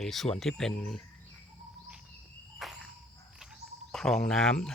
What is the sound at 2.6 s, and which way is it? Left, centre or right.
Cricket, centre.